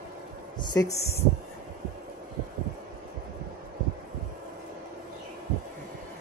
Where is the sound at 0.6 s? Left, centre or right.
Centre.